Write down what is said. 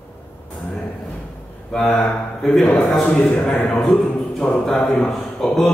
Đấy. Và cái việc là cao su nhiệt dẻo này nó giúp cho chúng ta khi mà có bơm.